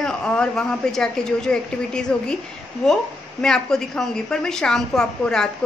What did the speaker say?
और वहाँ पे जाके जो जो एक्टिविटीज़ होगी वो मैं आपको दिखाऊंगी, पर मैं शाम को आपको रात को।